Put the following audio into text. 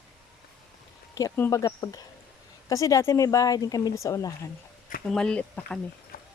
Kaya kung baga pag, kasi dati may bahay din kami doon sa unahan. Nung maliliit pa kami.